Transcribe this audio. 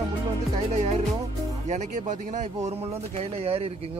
முள் வந்து கையில் ஏறிடும். எனக்கே பார்த்தீங்கன்னா இப்போ ஒரு முள் வந்து கையில் ஏறி இருக்குங்க.